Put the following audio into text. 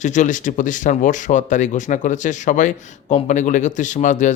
46টি প্রতিষ্ঠান বোর্ড সভার তারিখ ঘোষণা করেছে। সবাই কোম্পানিগুলো 31 মার্চ।